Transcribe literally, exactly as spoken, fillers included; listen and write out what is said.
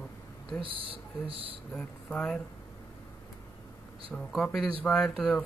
This is that file. So copy this file to the